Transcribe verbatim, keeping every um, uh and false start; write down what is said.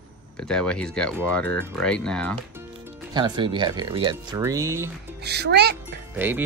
But that way he's got water right now. What kind of food we have here? We got three Shrimp. Baby.